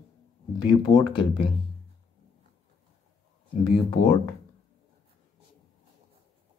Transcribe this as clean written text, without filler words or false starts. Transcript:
Viewport clipping, viewport।